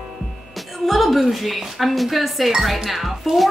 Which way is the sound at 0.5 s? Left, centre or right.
Centre.